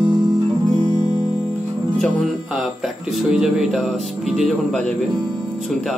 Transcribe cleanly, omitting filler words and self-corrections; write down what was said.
যখন প্র্যাকটিস হয়ে যাবে, এটা স্পিডে যখন বাজাবে শুনতে।